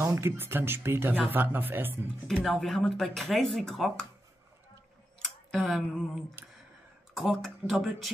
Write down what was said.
Sound gibt's dann später, Ja. Wir warten auf Essen. Genau, wir haben uns bei Crazy Grog Grog Doppel.